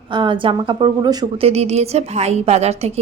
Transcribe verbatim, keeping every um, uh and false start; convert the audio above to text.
জামা কাপড়গুলো শুকোতে দিয়ে দিয়েছে ভাই বাজার থেকে।